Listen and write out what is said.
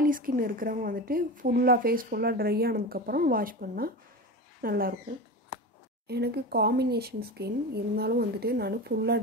Oily skin இருக்கிறவங்க வந்துட்டு ஃபுல்லாக ஃபேஸ் ஃபுல்லாக ட்ரை ஆனதுக்கப்புறம் வாஷ் பண்ணால் நல்லாயிருக்கும். எனக்கு காம்பினேஷன் ஸ்கின் இருந்தாலும் வந்துட்டு நான் ஃபுல்லாக.